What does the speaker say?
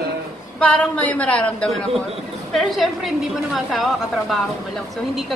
Parang may mararamdaman ako. Pero syempre, hindi mo naman asawa, katrabaho mo lang. So, hindi ka